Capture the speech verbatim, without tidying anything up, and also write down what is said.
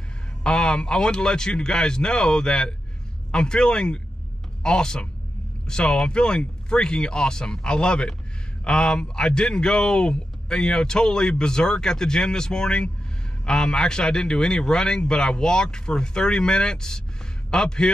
Um, I wanted to let you guys know that I'm feeling awesome. So I'm feeling freaking awesome. I love it. Um, I didn't go, you know, totally berserk at the gym this morning. Um, actually, I didn't do any running, but I walked for thirty minutes uphill.